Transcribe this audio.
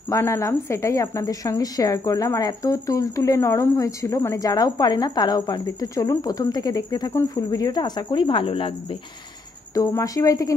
বানালাম সেটাই আপনাদের সঙ্গে শেয়ার করলাম। আর এত তুলতুলে নরম হয়েছিল, মানে যারাও পারে না তারাও পারবে। তো চলুন প্রথম থেকে দেখতে থাকুন ফুল ভিডিওটা, আশা করি ভালো লাগবে। তো মাসির বাড়ি থেকে।